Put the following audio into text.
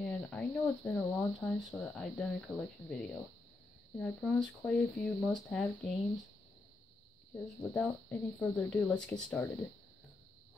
And I know it's been a long time since I've done a collection video, and I promise quite a few must-have games, because without any further ado, let's get started.